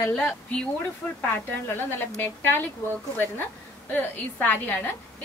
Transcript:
നല്ല ബ്യൂട്ടിഫുൾ പാറ്റേണിലുള്ള നല്ല metallic work വരുന്ന ഈ സാരിയാണ്.